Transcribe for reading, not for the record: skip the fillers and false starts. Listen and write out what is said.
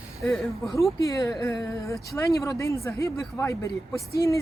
В групі членів родин загиблих в Вайбері постійний.